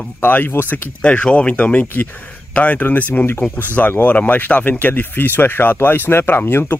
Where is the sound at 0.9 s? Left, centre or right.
Left.